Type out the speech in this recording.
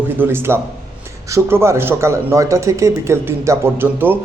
তৌহিদুল ইসলাম। শুক্রবার সকাল 9টা থেকে বিকেল 3টা পর্যন্ত।